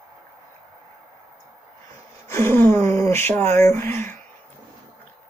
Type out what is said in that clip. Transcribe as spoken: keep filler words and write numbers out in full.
So.